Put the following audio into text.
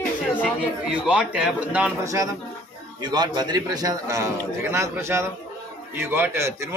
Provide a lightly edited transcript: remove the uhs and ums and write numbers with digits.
You got Vrindavan Prasadam, you got Badri Prasadam, Jagannath Prasadam, you got Tirumala.